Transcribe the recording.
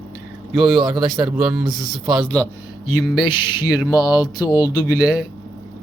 Yo yo arkadaşlar, buranın ısısı fazla. 25-26 oldu bile.